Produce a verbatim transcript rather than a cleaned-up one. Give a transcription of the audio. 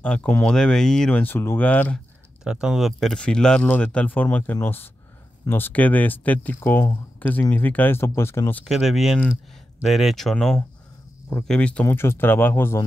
A como debe ir o en su lugar, tratando de perfilarlo de tal forma que nos, nos quede estético. ¿Qué significa esto? Pues que nos quede bien derecho, ¿no? Porque he visto muchos trabajos donde